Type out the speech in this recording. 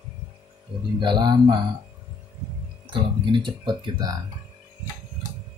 Jadi nggak lama. Kalau begini cepet kita.